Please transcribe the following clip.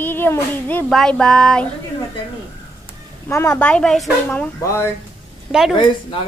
Video முடியுது. பாய் பாய் மாமா, பாய் பாய் சொல்லுங்க மாமா. பாய். டாடு. நாங்கள்.